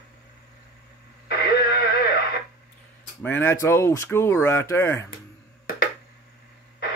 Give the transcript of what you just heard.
Yeah. Man, that's old school right there.